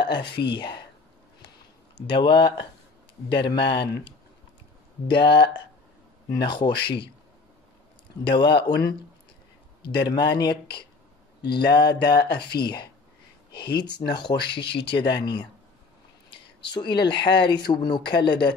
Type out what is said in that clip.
فيه. دواء دەرمان، داء نەخۆشی، دواء دەرمانێک، لا داء فيه هیچ نەخۆشیی تێدا نییە. سئل الحارث بن كلدة.